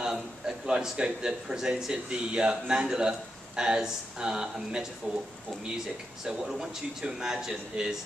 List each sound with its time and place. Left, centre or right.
0.0 s a sound: centre
0.7 s speech: centre
6.2 s speech: centre